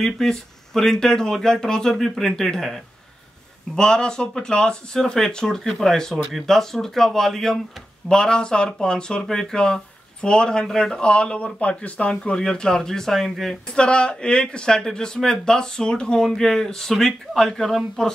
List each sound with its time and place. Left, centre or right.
0.0 s speech: centre
3.7 s speech: centre
13.7 s speech: centre